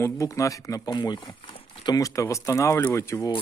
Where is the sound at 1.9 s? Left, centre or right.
Left.